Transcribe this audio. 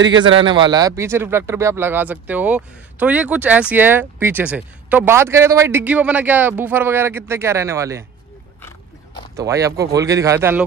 तरीके से रहने वाला है। पीछे रिफ्लेक्टर भी आप लगा सकते हो। तो ये कुछ ऐसी है पीछे से। तो बात करें तो भाई डिग्गी में अपना क्या बूफर वगैरह कितने क्या रहने वाले हैं, तो भाई आपको खोल के दिखा देते हैं। अनलॉक।